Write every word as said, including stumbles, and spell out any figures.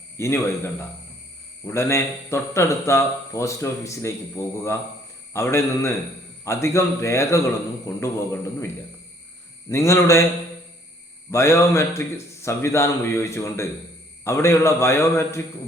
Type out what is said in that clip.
ഇനി വൈകണ്ട, ഉടനെ തൊട്ടടുത്ത പോസ്റ്റ് ഓഫീസിലേക്ക് പോകുക. അവിടെ നിന്ന് അധികം രേഖകളൊന്നും കൊണ്ടുപോകേണ്ടതുമില്ല. നിങ്ങളുടെ ബയോമെട്രിക് സംവിധാനം ഉപയോഗിച്ചുകൊണ്ട് അവിടെയുള്ള ബയോമെട്രിക്.